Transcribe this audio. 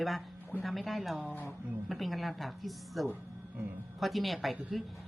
ว่า คุณทำไม่ได้หรอก มันเป็นการลำบากที่สุด เพราะที่แม่ไปก็คือ